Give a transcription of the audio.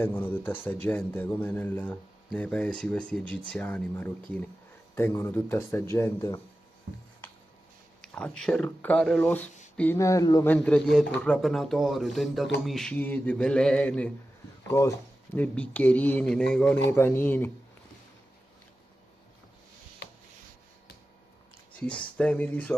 Tengono tutta sta gente, come nei paesi questi egiziani, marocchini, tengono tutta sta gente a cercare lo spinello, mentre dietro rapinatori, tentato omicidi, veleni, cose, nei bicchierini, nei panini. Sistemi di